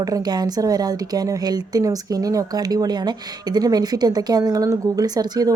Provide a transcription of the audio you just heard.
Cancer വരാതിരിക്കാനും ഹെൽത്തിനും സ്കിന്നിനും ഒക്കെ അടിപൊളിയാണ്. ഇതിന്റെ ബെനിഫിറ്റ് എന്തൊക്കെയാണെന്ന് നിങ്ങളൊന്ന് ഗൂഗിളിൽ സെർച്ച് ചെയ്ത്.